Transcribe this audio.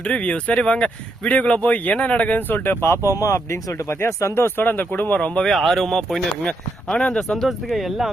Review. சரி வாங்க வீடியோக்குள்ள போய் என்ன நடக்குதுன்னு சொல்லிட்டு பார்ப்போமா அப்படின்னு சொல்லிட்டு பார்த்தீங்கன்னா, சந்தோஷத்தோட அந்த குடும்பம் ரொம்பவே ஆர்வமாக போயின்னு இருக்குங்க. ஆனால் அந்த சந்தோஷத்துக்கு எல்லாமே.